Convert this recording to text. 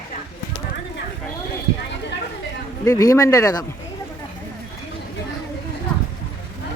ഇത് ഭീമന്റെ രഥം.